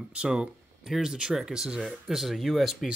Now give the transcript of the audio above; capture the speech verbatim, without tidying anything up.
So here's the trick. This is a this is a U S B.